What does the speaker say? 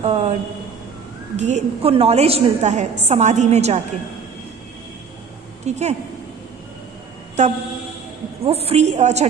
को नॉलेज मिलता है समाधि में जाके, ठीक है, तब वो फ्री, अच्छा।